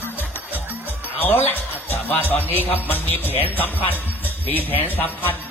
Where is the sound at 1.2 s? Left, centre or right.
Left.